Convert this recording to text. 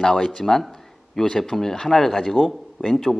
나와 있지만 이 제품을 하나를 가지고 왼쪽.